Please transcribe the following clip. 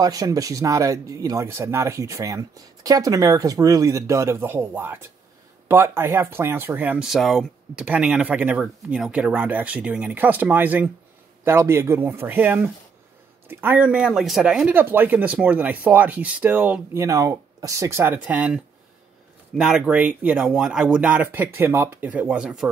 Collection, but she's not a, like I said, not a huge fan. Captain America's really the dud of the whole lot. But I have plans for him, so depending on if I can ever get around to actually doing any customizing, that'll be a good one for him. The Iron Man, like I said, I ended up liking this more than I thought. He's still a 6 out of 10. Not a great one. I would not have picked him up if it wasn't for